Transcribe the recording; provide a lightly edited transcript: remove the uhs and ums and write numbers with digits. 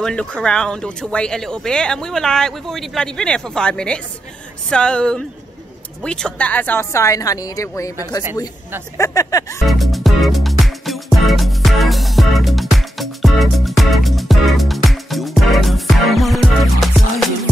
And look around or to wait a little bit, and we were like, we've already bloody been here for 5 minutes. So we took that as our sign, honey, didn't we? Because we No.